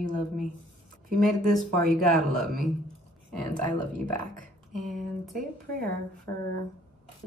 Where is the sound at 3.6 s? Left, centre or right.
Right.